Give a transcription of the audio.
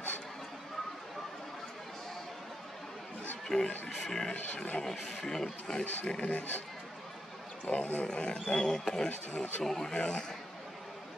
Conspiracy theorists should have a field day seeing this. But I don't want to post it or talk about it.